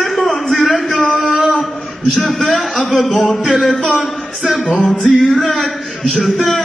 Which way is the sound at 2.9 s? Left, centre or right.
Centre.